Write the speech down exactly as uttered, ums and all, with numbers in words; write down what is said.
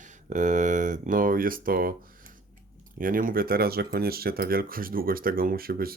E, No jest to, ja nie mówię teraz, że koniecznie ta wielkość, długość tego musi być.